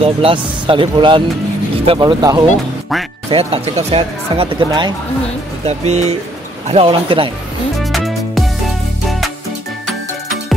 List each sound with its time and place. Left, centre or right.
0.0 s speech: centre
7.8 s music: centre